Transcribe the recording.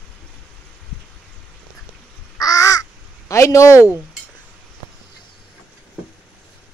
I know.